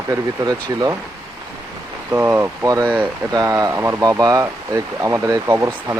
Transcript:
এর ভিতরে ছিল। তো পরে এটা আমার বাবা আমাদের এই কবরস্থানে।